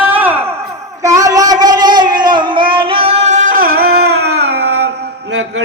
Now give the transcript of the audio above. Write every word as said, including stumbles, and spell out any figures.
का लागले विलंबना? न.